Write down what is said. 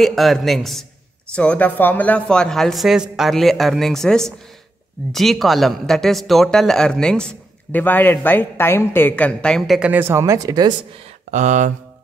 Earnings. So the formula for Halsey's early earnings is G column, that is total earnings divided by time taken. Time taken is how much? It is